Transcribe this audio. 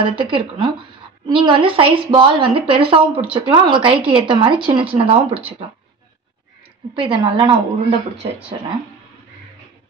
பதத்துக்கு இருக்கணும். நீங்கள் வந்து சைஸ் பால் வந்து பெருசாகவும் பிடிச்சிக்கலாம், உங்கள் கைக்கு ஏற்ற மாதிரி சின்ன சின்னதாகவும் பிடிச்சிக்கலாம். இப்போ இதை நல்லா நான் உருண்டை பிடிச்சி வச்சிடுறேன்.